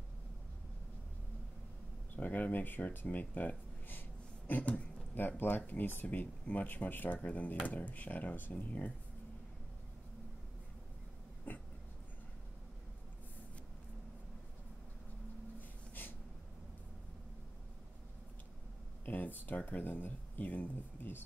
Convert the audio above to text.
So I got to make sure to make that that black needs to be much, much darker than the other shadows in here. And it's darker than these.